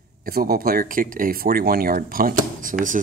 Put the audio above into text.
A football player kicked a 41-yard punt. So this is